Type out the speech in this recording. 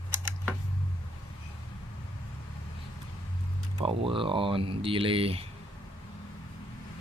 Power on delay.